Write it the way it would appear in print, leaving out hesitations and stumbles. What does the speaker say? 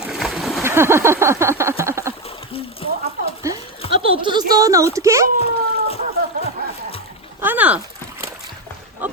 아빠 없어졌어. 나 어떡해? 하나.